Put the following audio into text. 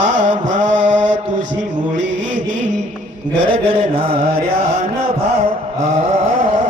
आम्हा तुझी मुळी ही गडगडणाऱ्या नभा.